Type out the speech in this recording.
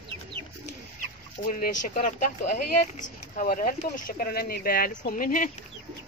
والشكاره بتاعته اهيت، هوريها لكم الشكاره اللي أنا بعلفهم منها.